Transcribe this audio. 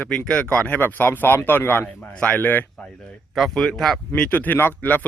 สปริงเกอร์ก่อนให้แบบซ้อมซ้อมต้นก่อน ไม่ ใส่เลย ใส่เลย ก็ฟื้นถ้ามีจุดที่น็อกแล้ว